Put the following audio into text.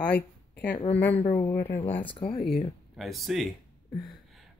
I can't remember what I last got you. I see.